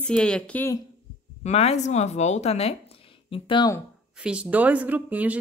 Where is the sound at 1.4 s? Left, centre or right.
Left.